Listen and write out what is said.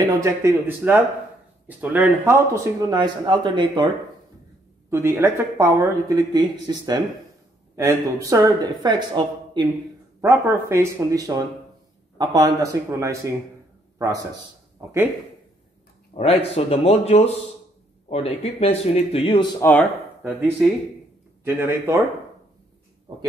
Main objective of this lab is to learn how to synchronize an alternator to the electric power utility system and to observe the effects of improper phase condition upon the synchronizing process. Okay? Alright, so the modules or the equipments you need to use are the DC generator. Okay.